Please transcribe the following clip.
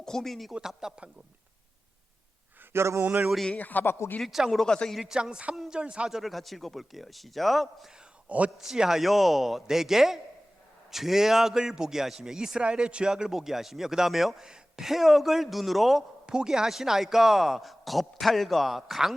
고민이고 답답한 겁니다. 여러분, 오늘 우리 하박국 1장으로 가서 1장 3절 4절을 같이 읽어볼게요. 시작. 어찌하여 내게 죄악을 보게 하시며, 이스라엘의 죄악을 보게 하시며, 그 다음에요, 패역을 눈으로 보게 하시나이까. 겁탈과